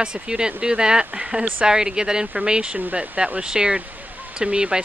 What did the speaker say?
If you didn't do that, sorry to give that information, but that was shared to me by